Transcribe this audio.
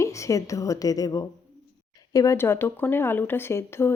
সেদ্ধ হতে দেব। এবার যতক্ষণে আলুটা সেদ্ধ।